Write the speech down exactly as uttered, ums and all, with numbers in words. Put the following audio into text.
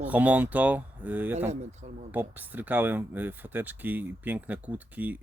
Homonto. Y, Ja tam Element Holmonta. popstrykałem y, foteczki, piękne kłódki.